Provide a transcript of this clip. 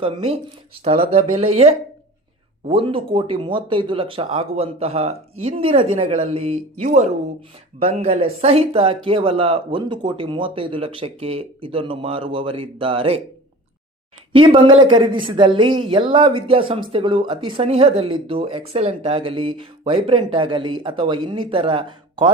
ಕಮ್ಮಿ ಸ್ಥಳದ ಬೆಲೆಯೇ 1 ಕೋಟಿ 35 ಲಕ್ಷ ಆಗುವಂತಹ ಇಂದಿನ ದಿನಗಳಲ್ಲಿ ಇವರು ಬಂಗಲೆ ಸಹಿತ ಕೇವಲ 1 ಕೋಟಿ 35 ಲಕ್ಷಕ್ಕೆ ಇದನ್ನು ಮಾರುವವರಿದ್ದಾರೆ. ಈ ಬಂಗಲೆ ಖರೀದಿಸಿದಲ್ಲಿ ಎಲ್ಲ ವಿದ್ಯಾಸಂಸ್ಥೆಗಳು ಅತಿ ಸನಿಹದಲ್ಲಿದ್ದು, ಎಕ್ಸಲೆಂಟ್ ಆಗಲಿ, ವೈಬ್ರೆಂಟ್ ಆಗಲಿ ಅಥವಾ ಇನ್ನಿತರ.